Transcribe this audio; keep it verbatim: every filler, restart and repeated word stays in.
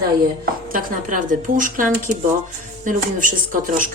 Daję tak naprawdę pół szklanki, bo my lubimy wszystko troszkę.